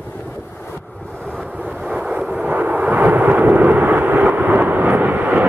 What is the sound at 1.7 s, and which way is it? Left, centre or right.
Vehicle, centre.